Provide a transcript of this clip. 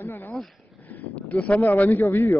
Das haben wir aber nicht auf Video.